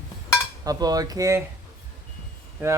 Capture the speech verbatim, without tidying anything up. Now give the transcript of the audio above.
അപ്പോൾ ഓക്കെ.